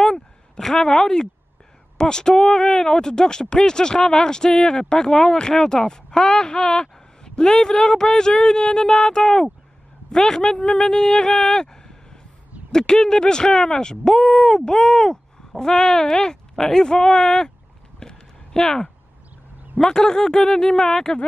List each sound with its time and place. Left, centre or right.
0.6 s speech: centre
17.9 s a sound: centre
19.8 s speech: centre